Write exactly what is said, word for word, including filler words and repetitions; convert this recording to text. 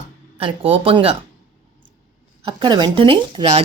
అని కోపంగా. అక్కడ వెంటనే రాజ.